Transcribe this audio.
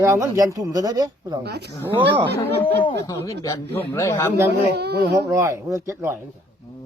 เอาเงินเดือนทุ่มเท่านั้นเด้ผู้เฒ่า โอ้ เงินเดือนทุ่มเลยครับ เงินเดือนผู้ละ600ผู้ละ700จังซี่